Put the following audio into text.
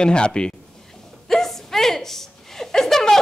Unhappy. This fish is the most